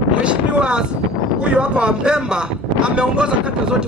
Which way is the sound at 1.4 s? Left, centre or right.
Right.